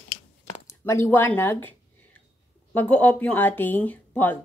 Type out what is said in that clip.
Maliwanag, mag-o-off yung ating bulb.